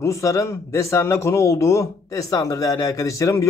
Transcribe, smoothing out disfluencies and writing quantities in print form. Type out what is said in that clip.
Rusların destanına konu olduğu destandır değerli arkadaşlarım.